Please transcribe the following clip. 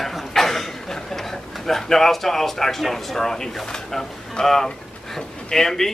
No, I was actually telling to Starling. He can go. Ambi.